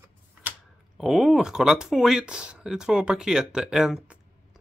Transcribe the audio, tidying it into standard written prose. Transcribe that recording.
Åh, kolla, två hits i två paket. En.